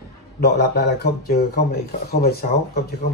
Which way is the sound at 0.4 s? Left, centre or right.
Left.